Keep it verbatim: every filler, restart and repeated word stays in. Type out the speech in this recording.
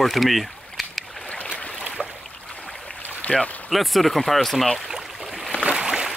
To me. Yeah, let's do the comparison now.